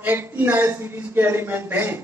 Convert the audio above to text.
Actinide series के element हैं।